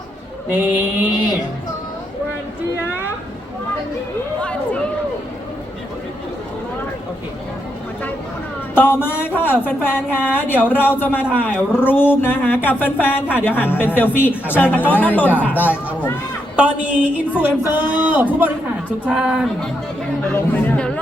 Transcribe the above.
นี่ ต่อมาค่ะแฟนๆ คะเดี๋ยวเราจะมาถ่ายรูปนะคะกับแฟนๆ ค่ะ เดี๋ยวหันเป็นเซลฟี่เชิญตากล้องด้านบนค่ะ ได้ครับผม ตอนนี้อินฟลูเอนเซอร์ผู้บริหารทุกท่าน